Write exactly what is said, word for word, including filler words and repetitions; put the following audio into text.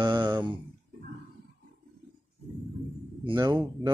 Um, no, no.